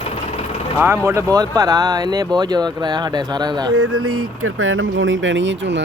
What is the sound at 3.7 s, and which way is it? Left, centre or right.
Speech, right.